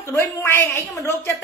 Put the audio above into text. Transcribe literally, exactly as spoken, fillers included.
ក៏ដូចម៉ែឯងមិនរកចិត្ត។